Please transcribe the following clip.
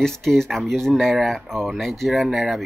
This case, I'm using Naira or Nigerian Naira.